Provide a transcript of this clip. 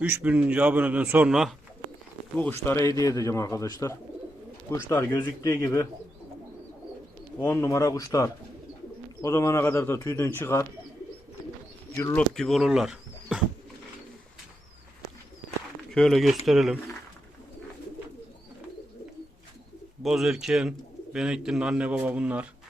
3000. Aboneden sonra bu kuşları hediye edeceğim arkadaşlar. Kuşlar gözüktüğü gibi 10 numara kuşlar. O zamana kadar da tüyden çıkar. Cüllop gibi olurlar. Şöyle gösterelim. Boz erkeğin, beneklinin anne baba bunlar.